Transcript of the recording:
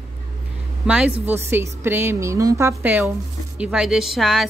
Mas você espreme num papel e vai deixar.